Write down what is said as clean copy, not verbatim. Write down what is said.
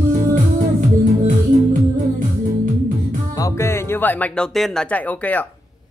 Và ok, như vậy mạch đầu tiên đã chạy ok ạ.